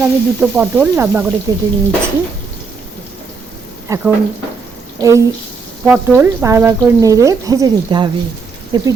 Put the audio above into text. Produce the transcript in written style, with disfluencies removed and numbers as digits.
আমি দুটো পটল লম্বা করে কেটে নিয়েছি। এখন এই পটল বারবার করে নেড়ে ভেজে নিতে হবে। এপিঠ।